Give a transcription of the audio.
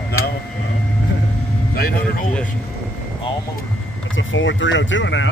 No, no. It's 800 horse. All motor. That's a Ford 302 in there.